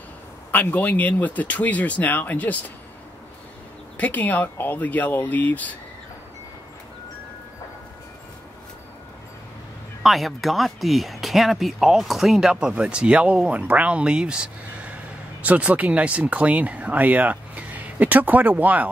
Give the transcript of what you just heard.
I'm going in with the tweezers now and just picking out all the yellow leaves. I have got the canopy all cleaned up of its yellow and brown leaves, so it's looking nice and clean. It took quite a while.